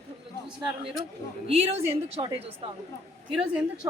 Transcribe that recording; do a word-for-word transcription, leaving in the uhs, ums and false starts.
చూసినారు మీరు. ఈ రోజు ఎందుకు షార్టేజ్ వస్తా ఉంది? ఈ రోజు ఎందుకు?